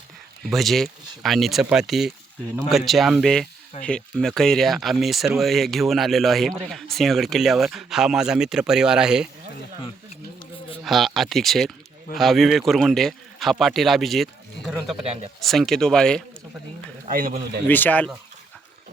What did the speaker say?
भजे आणि चपाती, कच्चे आंबे, हे कैऱ्या आम्ही सर्व हे घेऊन आलेलो आहे सिंहगड किल्ल्यावर. हा माझा मित्रपरिवार आहे. हा आतिक शेख, हा विवेक उरगुंडे, हा पाटील अभिजित, संकेत उबाळे, विशाल.